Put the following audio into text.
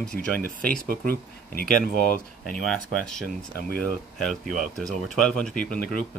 You join the Facebook group and you get involved and you ask questions and we'll help you out. There's over 1,200 people in the group.